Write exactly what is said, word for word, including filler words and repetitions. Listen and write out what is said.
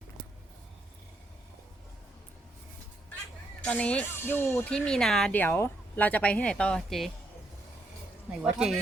ตอนนี้อยู่ที่มีนาเดี๋ยวเราจะไปที่ไหนต่อเจ ไหนวะเจ